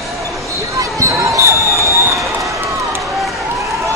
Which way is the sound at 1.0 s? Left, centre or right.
Right.